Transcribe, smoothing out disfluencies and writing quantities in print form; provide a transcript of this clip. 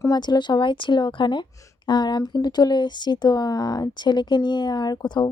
ছিল, সবাই ছিল ওখানে। আর আমি কিন্তু চলে এসেছি তো ছেলেকে নিয়ে আর কোথাও।